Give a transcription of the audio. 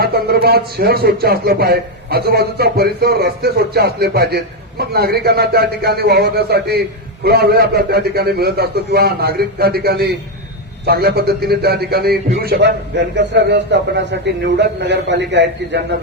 संदर्भात शहर स्वच्छ असलं पाहिजे, आजूबाजूचा परिसर, रस्ते स्वच्छ असले पाहिजेत. मग नागरिकांना त्या ठिकाणी वावरण्यासाठी खुला वेळ आपल्याला त्या ठिकाणी मिळत असतो किंवा नागरिक त्या ठिकाणी चांगल्या पद्धतीने त्या ठिकाणी फिरू शकतात. पण घनकचरा व्यवस्थापनासाठी निवडक नगरपालिका आहेत की ज्यांना.